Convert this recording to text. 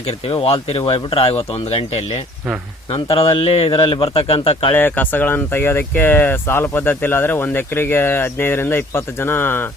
ಹಾಕಿರ್ತೀವಿ. ವಾಲ್ ತಿರುಗಿ ಹೋಗ್ಬಿಟ್ರೆ ಆಗೋತ್ತು ಒಂದು ಗಂಟೆಯಲ್ಲಿ. ನಂತರದಲ್ಲಿ ಇದರಲ್ಲಿ ಬರ್ತಕ್ಕಂಥ ಕಳೆ ಕಸಗಳನ್ನು ತೆಗೆಯೋದಕ್ಕೆ ಸಾಲು ಪದ್ಧತಿಯಲ್ಲಿ ಆದರೆ ಒಂದು ಎಕರೆಗೆ 15ರಿಂದ 20 ಜನ.